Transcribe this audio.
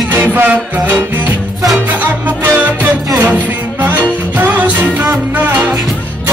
ʻi vakani, fakaʻamu pē ke ke ofi mai, ʻo sinana.